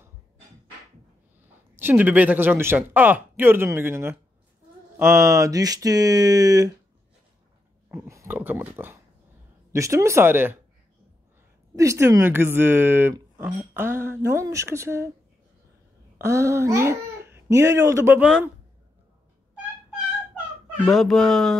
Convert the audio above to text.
Şimdi bebeğe takılacaksın, düşeceksin. Ah, gördün mü gününü? Aa, düştü. Kalkamadı da. Düştün mü Sare? Düştün mü kızım? Aa, ne olmuş kızım? Aa, niye? Niye öyle oldu babam? Baba.